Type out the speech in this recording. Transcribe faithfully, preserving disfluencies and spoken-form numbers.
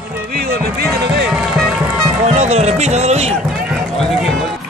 No lo vi, repite, lo ve. No, no, que lo repito, no lo vi.